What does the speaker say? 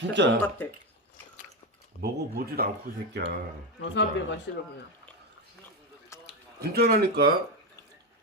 진짜야. 같아. 먹어보지도 않고 새끼야. 와사비가 싫어 그냥. 진짜라니까.